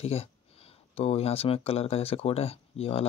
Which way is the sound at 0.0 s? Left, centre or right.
Left.